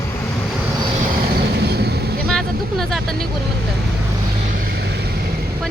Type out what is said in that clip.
ते माझं दुखणं जातं निघून म्हणलं. पण.